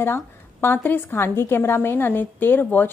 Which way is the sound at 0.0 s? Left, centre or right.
Left.